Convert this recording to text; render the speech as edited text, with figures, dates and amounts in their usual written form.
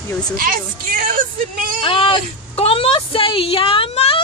Excuse me. ¿Cómo se llama?